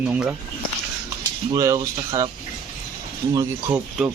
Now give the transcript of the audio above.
নোংরা, পুরো অবস্থা খারাপ। মুরগি খোপ টোপ।